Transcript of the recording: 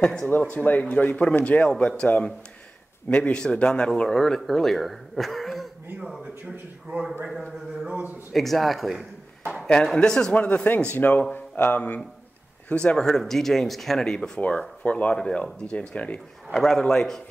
It's a little too late. You know, you put them in jail, but maybe you should have done that a little earlier. Meanwhile, the church is growing right under their noses. Exactly. And this is one of the things, you know, who's ever heard of D. James Kennedy before? Fort Lauderdale, D. James Kennedy. I rather like